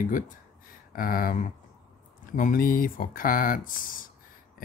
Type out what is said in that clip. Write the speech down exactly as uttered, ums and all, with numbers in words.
Good. Um, normally for cards.